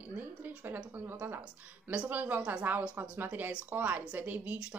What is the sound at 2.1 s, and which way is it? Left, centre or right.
A woman's voice, right.